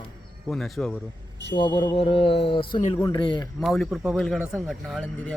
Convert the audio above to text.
कोण आहे शिवाबरोबर? शिवाबरोबर सुनील गोंडरे, माऊली कृपा बैलगाडा संघटना, आळंदी.